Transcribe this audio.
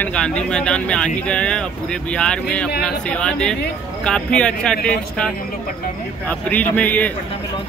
गांधी मैदान में आ ही गए हैं और पूरे बिहार में अपना सेवा दे। काफ़ी अच्छा टेस्ट था। अप्रैल में ये।